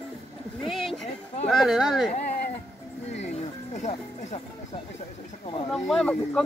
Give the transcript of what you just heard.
Niña. Dale, dale. Niño, esa No muevas.